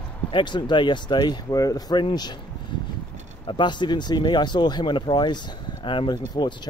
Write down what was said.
Excellent day yesterday. We're at the Fringe. Abassi didn't see me, I saw him win a prize, and we're looking forward to